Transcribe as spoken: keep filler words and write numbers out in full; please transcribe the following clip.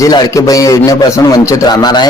लाडकी बहीण योजनेपासून वंचित राहणार आहे.